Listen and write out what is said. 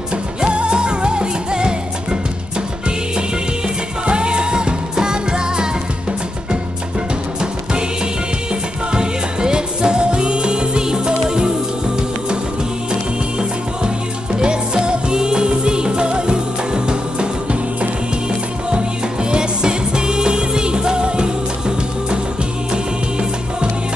You're already there. Easy for you. And right. Easy for you. It's so easy for you. Easy for you. It's so easy for you. Easy for you. Yes, it's easy for you. Easy for you.